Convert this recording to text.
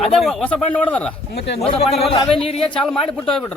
ಅದೇ ಹೊಸ ಬಂಡೆ ಹೊಡೆದಾರ. ಮತ್ತೆ ಹೊಸ ಬಂಡೆ ಹೊಡ್ದು ಅದೇ ನೀರಿಗೆ ಚಾಲು ಮಾಡಿ ಬಿಟ್ಟು ಹೋಗ್ಬಿಟ್ರು.